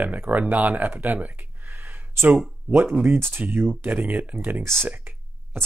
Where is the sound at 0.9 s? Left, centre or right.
Right.